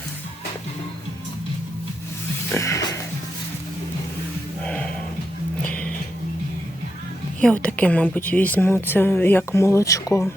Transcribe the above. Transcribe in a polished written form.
Я отаке, мабуть, візьму, це як молочко.